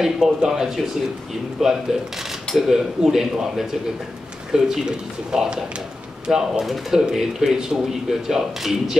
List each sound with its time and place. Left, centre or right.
0.0 s speech: centre
1.6 s speech: centre
6.6 s speech: centre